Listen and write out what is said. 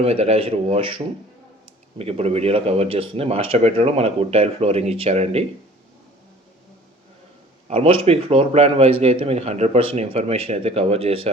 With attached washroom మీకు ఇప్పుడు వీడియోలో కవర్ చేస్తుంది. మాస్టర్ బెడ్రూమ్లో మనకు wood tile flooring ఇచ్చారండి. ఆల్మోస్ట్ మీకు ఫ్లోర్ ప్లాన్ వైజ్గా అయితే మీకు 100% ఇన్ఫర్మేషన్ అయితే కవర్ చేశారు.